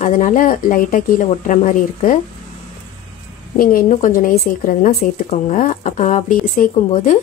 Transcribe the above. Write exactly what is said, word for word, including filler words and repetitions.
அதனால் லைட்டாக கீழே ஒட்டுற மாதிரி இருக்குது. நீங்கள் இன்னும் கொஞ்சம் நெய் சேர்க்குறதுனா சேர்த்துக்கோங்க. அப்படி சேர்க்கும்போது.